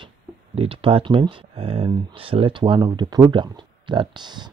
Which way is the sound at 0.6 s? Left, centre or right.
Right.